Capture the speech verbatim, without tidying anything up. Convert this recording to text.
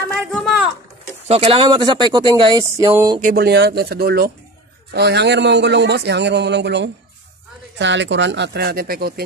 So kailangan mo ito sa paikutin guys, yung cable niya sa dulo. So ihanger mo ang gulong boss, ihanger mo muna ang gulong sa likuran at try natin paikutin.